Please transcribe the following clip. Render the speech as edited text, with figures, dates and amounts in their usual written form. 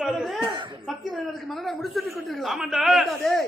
சக்தி வேலனுக்கு மன்னனாக முடிச்சுட்டு கொண்டீர்களா? ஆமாண்டா. ஏண்டா டேய்?